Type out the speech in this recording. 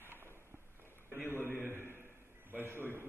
Делали большой.